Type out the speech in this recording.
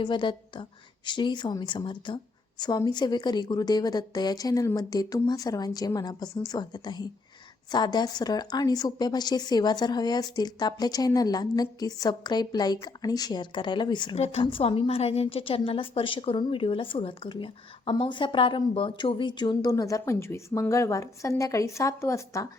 देवदत्त. श्री स्वामी समर्थ. स्वामी सेवेकरी गुरुदेव दत्त या चॅनलमध्ये तुम्हा सर्वांचे मनापासून स्वागत आहे. साध्या, सरळ आणि सोप्या भाषेत सेवा जर हव्या असतील तर आपल्या चॅनलला नक्कीच सबस्क्राईब, लाईक आणि शेअर करायला विसरू. प्रथम स्वामी महाराजांच्या चरणाला स्पर्श करून व्हिडिओला सुरुवात करूया. अमावस्या प्रारंभ 24 जून 2025, मंगळवार, संध्याकाळी 7 वाजता.